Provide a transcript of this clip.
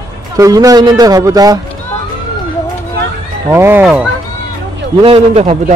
저 인어 있는 데 가보자. 인어 있는 데 가보자.